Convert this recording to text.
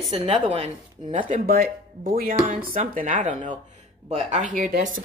It's another one, nothing but bouillon something, I don't know. But I hear that's